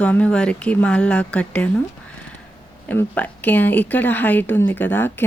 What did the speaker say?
స్వామివారికి మాలలా కట్టాను. ఇక్కడ హైట్ ఉంది కదా.